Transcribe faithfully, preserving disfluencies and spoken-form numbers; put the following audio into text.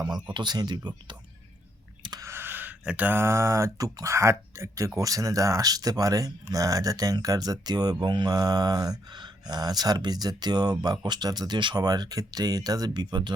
মালামাল কত শ্রেণীতে বিভক্ত? এটা একটু হার্ড একটা কোশ্চেন, এটা আসতে পারে। এটা ট্যাঙ্কার জাতীয় এবং সার্ভিস জাতীয় বা কোস্টার জাতীয় সবার ক্ষেত্রে এটা যে বিপদ।